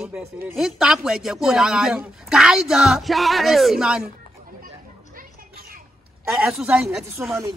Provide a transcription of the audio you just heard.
Ń tapù ẹ̀jẹ̀ kúrò lára yín. Káìjọ ẹ sì máa ní. Ẹ sún sẹ́yìn, ẹ ti sún mọ́ mi.